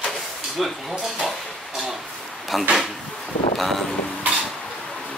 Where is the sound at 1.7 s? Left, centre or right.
Centre.